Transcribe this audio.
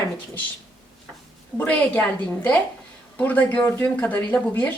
Vermikmiş. Buraya geldiğimde burada gördüğüm kadarıyla bu bir